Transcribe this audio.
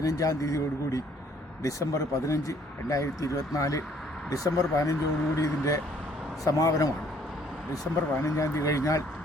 15-ാം തീയതിയോടുകൂടി, December 15, 2024 December 15-ഓടുകൂടി ഇതിന്റെ സമാപനമാണ്. December 15-ാം തീയതി കഴിഞ്ഞാൽ.